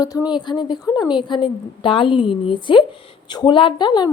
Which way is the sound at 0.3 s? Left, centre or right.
Centre.